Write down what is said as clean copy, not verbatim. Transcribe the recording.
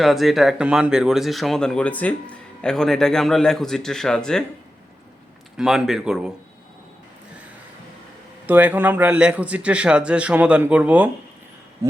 সাহায্যে এটা একটা মান বের করেছি, সমাধান করেছি। এখন এটাকে আমরা লেখচিত্রের সাহায্যে মান বের করব। তো এখন আমরা লেখচিত্রের সাহায্যে সমাধান করব।